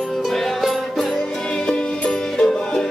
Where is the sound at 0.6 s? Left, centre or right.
Centre.